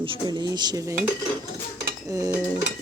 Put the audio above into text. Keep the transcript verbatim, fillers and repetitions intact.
Böyle yeşil renk. Ee,